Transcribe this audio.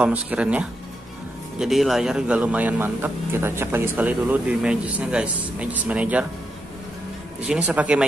Home screen-nya. Jadi layar juga lumayan mantap. Kita cek lagi sekali dulu di Magisknya guys, Magisk Manager. Di sini saya pakai.